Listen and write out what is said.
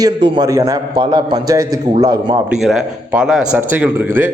2 மாதிரியான பல பஞ்சாயத்துக்கு உள்ளாகுமா அப்படிங்கிற பல சர்ச்சைகள் இருக்குது.